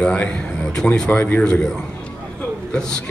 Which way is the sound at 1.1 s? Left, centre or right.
Left.